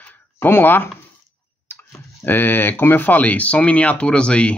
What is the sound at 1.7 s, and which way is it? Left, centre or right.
Speech, left.